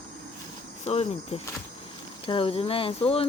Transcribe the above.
소울민트. 제가 요즘에 소울